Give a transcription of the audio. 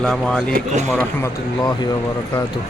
আসসালামু আলাইকুম রহমতুল্লাহ বরকাত।